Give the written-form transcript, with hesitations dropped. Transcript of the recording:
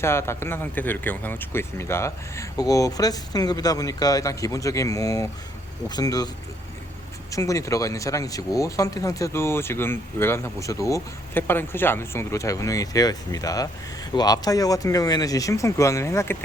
다 끝난 상태에서 이렇게 영상을 찍고 있습니다. 그리고 프레스 등급이다 보니까 일단 기본적인 뭐 옵션도 충분히 들어가 있는 차량이시고, 썬팅 상태도 지금 외관상 보셔도 새빨은 크지 않을 정도로 잘 운영이 되어 있습니다. 그리고 앞 타이어 같은 경우에는 지금 신품 교환을 해놨기